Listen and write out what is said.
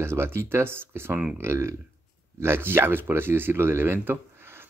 Las batitas, que son las llaves, por así decirlo, del evento.